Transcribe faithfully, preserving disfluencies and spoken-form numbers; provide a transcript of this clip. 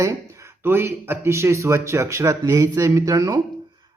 आहे, तोही अतिशय स्वच्छ अक्षरात लिहायचा आहे मित्रांनो.